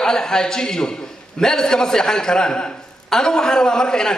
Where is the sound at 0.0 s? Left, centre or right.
Centre.